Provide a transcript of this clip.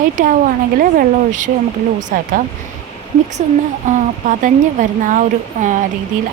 Tight ആവുകയാണെങ്കിൽ വെള്ളം ഒഴിച്ച് നമുക്ക് ലൂസാക്കാം. മിക്സ് ഒന്ന് പതഞ്ഞ് വരുന്ന ആ ഒരു രീതിയിൽ.